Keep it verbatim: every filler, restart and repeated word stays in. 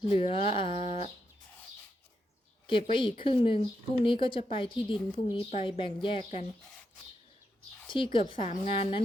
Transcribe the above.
เหลือเอ่อ เก็บไว้อีกครึ่งหนึ่งพรุ่งนี้ก็จะไปที่ดินพรุ่งนี้ไปแบ่งแยกกัน ที่เกือบสามงานนั้น